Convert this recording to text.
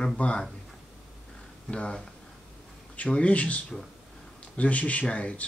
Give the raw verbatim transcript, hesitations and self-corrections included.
Рабами. Да. Человечество защищается.